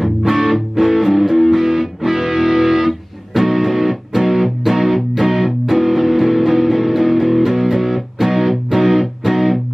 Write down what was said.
(no speech)